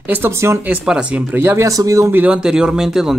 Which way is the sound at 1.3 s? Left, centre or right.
Right.